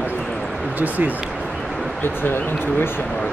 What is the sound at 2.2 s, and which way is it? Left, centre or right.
Speech, left.